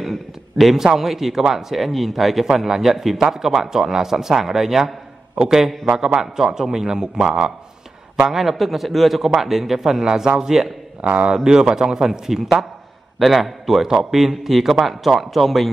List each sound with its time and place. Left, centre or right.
0.0 s a sound: centre
0.9 s a man's voice: centre
5.9 s a man's voice: centre
11.0 s speech: right
11.3 s a man's voice: centre
13.2 s a man's voice: centre